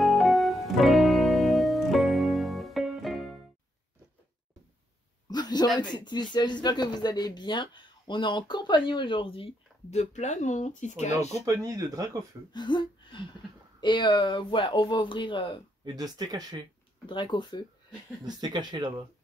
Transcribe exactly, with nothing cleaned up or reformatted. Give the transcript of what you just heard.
Bonjour, j'espère que vous allez bien. On est en compagnie aujourd'hui de plein de monde qui se On est en compagnie de Dracaufeu. Et euh, voilà, on va ouvrir... Euh... Et de Steak Haché. Dracaufeu. De Steak Haché là-bas.